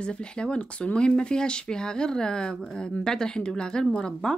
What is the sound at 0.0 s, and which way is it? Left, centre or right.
Speech, centre.